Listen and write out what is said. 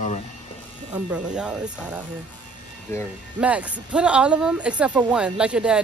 All right. Umbrella, you all. It's hot out here. Very. Max, put all of them except for one, like your dad.